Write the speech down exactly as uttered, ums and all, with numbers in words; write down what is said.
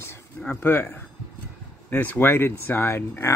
I put this weighted side out.